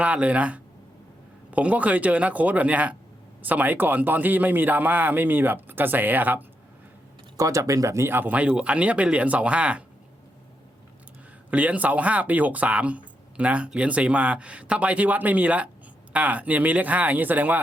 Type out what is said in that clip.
ลาดเลยนะ ผมก็เคยเจอนะโค้ดแบบเนี้ยฮะ สมัยก่อนตอนที่ไม่มีดราม่าไม่มีแบบกระแสอะครับ ก็จะเป็นแบบนี้อ่ะผมให้ดู อันนี้เป็นเหรียญเสาห้า เหรียญเสาห้าปี63นะเหรียญเสมา ถ้าไปที่วัดไม่มีแล้ว เนี่ยมีเลข5อย่างนี้แสดงว่า